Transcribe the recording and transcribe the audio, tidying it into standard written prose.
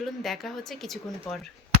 চলুন দেখা হচ্ছে কিছুক্ষণ পর।